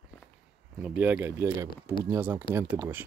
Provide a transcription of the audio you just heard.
No biegaj, biegaj, bo pół dnia zamknięty byłeś.